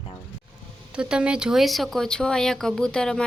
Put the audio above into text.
તો તમે જોઈ શકો છો, અહીંયા કબૂતર.